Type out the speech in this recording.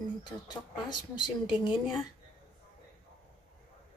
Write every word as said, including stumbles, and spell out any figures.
Ini cocok pas musim dingin ya.